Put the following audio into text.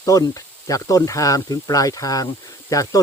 จากต้นทางถึงปลายทาง จากต้น